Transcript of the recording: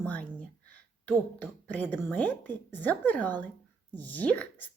Тобто предмети забирали, їх.